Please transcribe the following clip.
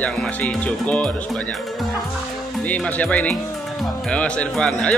Yang masih Joko harus banyak. Ini Mas siapa ini? Mas Irfan. Ayo.